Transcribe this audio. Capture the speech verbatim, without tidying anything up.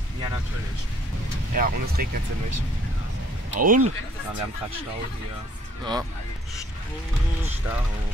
Ja, natürlich. Ja, und es regnet ziemlich. Paul? Ja, wir haben gerade Stau hier. Ja. Stau.